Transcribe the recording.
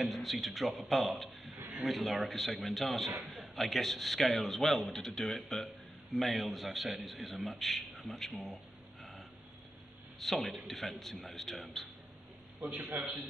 Tendency to drop apart with Lorica segmentata. I guess scale as well would do it, but mail, as I've said, is a much more solid defence in those terms. One should perhaps